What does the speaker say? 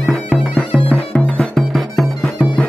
(no speech)